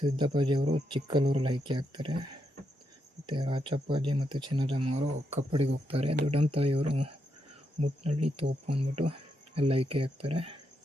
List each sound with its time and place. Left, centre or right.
0.0 s speech: centre
3.2 s speech: centre